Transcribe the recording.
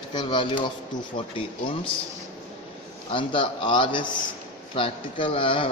Practical value of 240 ohms, and the RS practical I have